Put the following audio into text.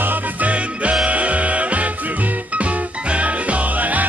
Is tender and true. That is all I